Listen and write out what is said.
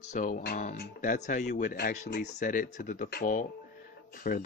So that's how you would actually set it to the default for